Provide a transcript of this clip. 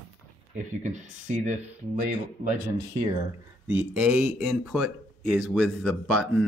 If you can see this label legend here, the A input is with the button.